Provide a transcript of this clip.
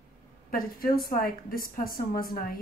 But it feels like this person was naive.